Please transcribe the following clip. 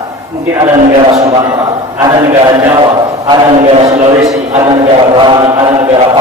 Mungkin ada negara Sumatera, ada negara Jawa, ada negara Sulawesi, ada negara Bali, ada negara.